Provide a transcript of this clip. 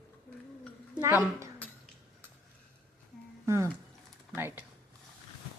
Night. Night.